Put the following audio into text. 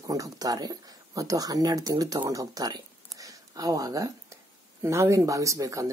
ಹೋಗ್ತಾರೆ ಮತ್ತು 12 ತಿಂಗಳು ತಗೊಂಡು ಹೋಗ್ತಾರೆ. ಆವಾಗ ನಾವೇನು ಭಾವಿಸ್ಬೇಕಂದ್ರೆ.